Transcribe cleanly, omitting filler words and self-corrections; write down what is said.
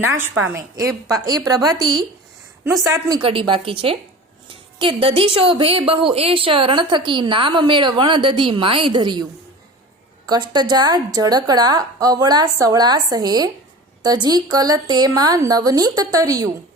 નાશ પામે. એ પ્રભાતીનું સાતમી કડી બાકી છે કે દધી શોભે બહુ એશ રણથકી નામ મેળ વણ દધી માય ધર્યું. કષ્ટજા જડકડા અવળા સવળા સહે તજી કલ તેમાં નવનીત તર્યું.